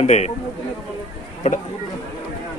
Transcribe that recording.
ഇവിടെ.